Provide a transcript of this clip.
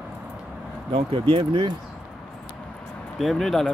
Donc, bienvenue. Bienvenue dans la